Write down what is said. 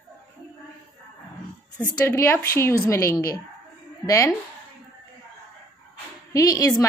Sister के लिए आप she use में लेंगे। Then he is my.